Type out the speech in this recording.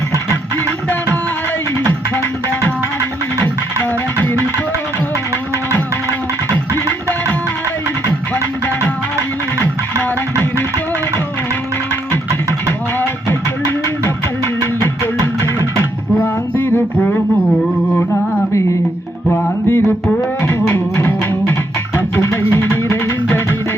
இந்த நாளை வந்த நாளில் மறந்திருப்போமோ? இந்த நாளை வந்த நாளில் மறந்திருப்போமோ? வாழ்க்கை கொண்ட பள்ளி கொண்டு வாழ்ந்திருப்போமோ? நாமே வாழ்ந்திருப்போமோ? பசுமை நிறைந்த.